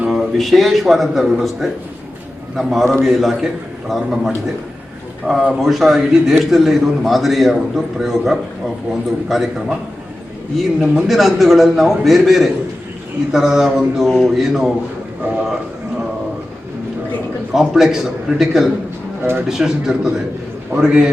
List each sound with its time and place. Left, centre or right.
0.1 s a man's voice: centre
17.5 s a man's voice: centre